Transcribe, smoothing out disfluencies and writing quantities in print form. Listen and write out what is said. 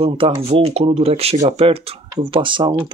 Levantar voo quando o durex chegar perto, eu vou passar um